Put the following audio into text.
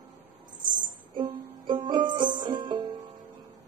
(no speech)